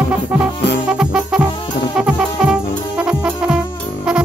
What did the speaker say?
(no speech)